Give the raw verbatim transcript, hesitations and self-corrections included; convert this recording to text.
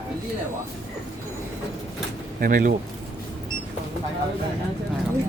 ไม่ไม่ลูก